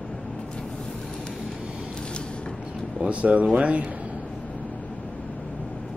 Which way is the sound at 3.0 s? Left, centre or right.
Right.